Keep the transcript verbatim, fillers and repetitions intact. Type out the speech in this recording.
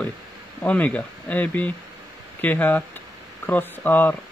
Omega A B K hat cross R.